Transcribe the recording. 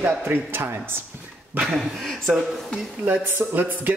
That 3 times. So let's get